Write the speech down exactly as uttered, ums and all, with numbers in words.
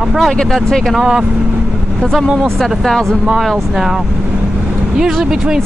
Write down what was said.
I'll probably get that taken off because I'm almost at a thousand miles now. Usually between